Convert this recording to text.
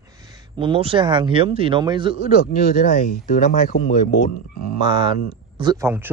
Một mẫu xe hàng hiếm thì nó mới giữ được như thế này từ năm 2014 mà dự phòng.